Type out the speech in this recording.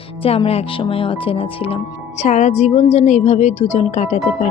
যে আমরা একসময় অচেনা ছিলাম। সারা জীবন যেন এভাবেই দুজন কাটাতে পারি।